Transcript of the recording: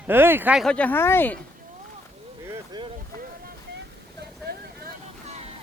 เฮ้ย ใครเขาจะให้